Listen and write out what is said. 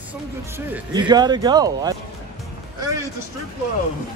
Some good shit. You got to go. Hey, it's a strip club.